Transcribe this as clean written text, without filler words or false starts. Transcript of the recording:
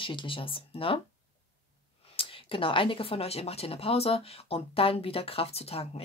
Unterschiedliches, ne? Genau, einige von euch, ihr macht hier eine Pause, um dann wieder Kraft zu tanken.